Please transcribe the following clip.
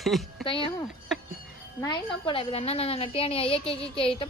તો અહીંયા હું નાઈ ન પડાય, બધા નાના નાના ટેણિયા એક એક એક એક.